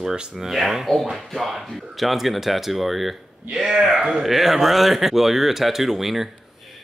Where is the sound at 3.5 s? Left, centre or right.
Centre.